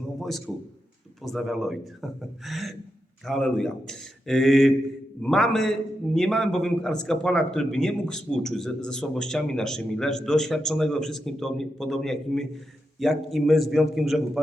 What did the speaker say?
W wojsku. Pozdrawia Lloyd. Halleluja. Nie mamy bowiem arcykapłana, który by nie mógł współczuć ze słabościami naszymi, lecz doświadczonego wszystkim podobnie jak i my, z wyjątkiem grzechu.